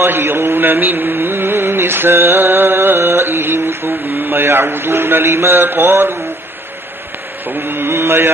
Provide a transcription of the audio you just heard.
من نسائهم ثم يعودون لما قالوا.